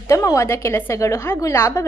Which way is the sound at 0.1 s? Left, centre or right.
Left.